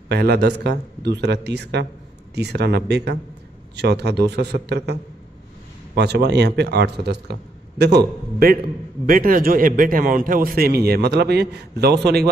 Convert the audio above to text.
पहला 10 का, दूसरा 30 का, तीसरा 90 का, चौथा 270 का, पांचवा यहाँ पे 810 का। देखो बेट जो ये बेट अमाउंट है वो सेम ही है, मतलब ये लॉस होने के बाद।